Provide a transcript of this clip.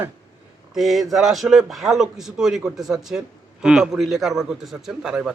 তে যারা আসলে ভালো কিছু তৈরি করতে চাচ্ছেন, তোতাপুরি নিয়ে কারবার করতে চাচ্ছেন, তারাই।